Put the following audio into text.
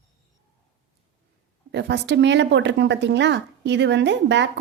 இப்போ ஃபஸ்ட்டு மேலே போட்டிருக்கேன் பார்த்தீங்களா, இது வந்து பேக்.